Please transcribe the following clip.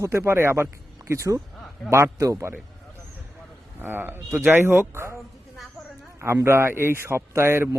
হতে পারে, আবার কিছু বাড়তেও পারে। তো যাই হোক, আমরা এই সপ্তাহের।